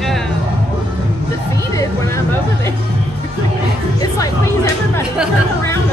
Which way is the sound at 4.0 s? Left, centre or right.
Centre.